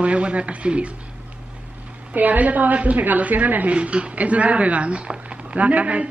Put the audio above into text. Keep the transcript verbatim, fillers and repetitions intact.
Voy a guardar así mismo. Ok, ahora yo te voy a dar tu regalo. Ciérrale a Génesis. Ese es su regalo. La caja.